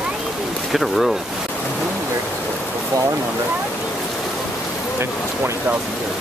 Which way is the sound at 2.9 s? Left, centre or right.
Right.